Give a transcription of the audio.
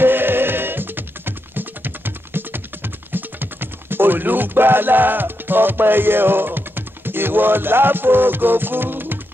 Olùgbàlà ọpẹ́ yẹ ọ́, ìwọ láfògo fún.